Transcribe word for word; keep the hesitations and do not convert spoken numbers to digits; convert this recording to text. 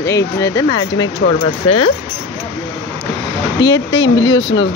Ecrin'e de mercimek çorbası. Diyetteyim biliyorsunuz.